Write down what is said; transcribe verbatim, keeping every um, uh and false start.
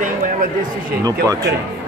Tenho ela desse jeito, No que é o potinho. Creme.